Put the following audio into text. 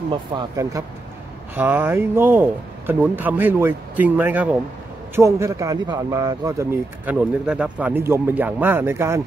มาฝากกันครับ หายโง่ขนุนทำให้รวยจริงไหมครับผม ช่วงเทศกาลที่ผ่านมาก็จะมีขนุนได้รับการนิยมเป็นอย่างมากในการ